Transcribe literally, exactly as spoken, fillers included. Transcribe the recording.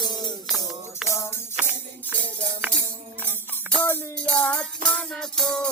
స్తోత్రం చెల్లించెదము. గోలియాత్ మనకు.